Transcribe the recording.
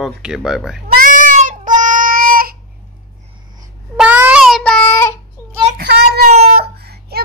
Okay, bye bye. Bye bye. Bye bye.